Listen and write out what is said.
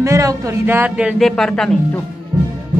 Primera autoridad del departamento.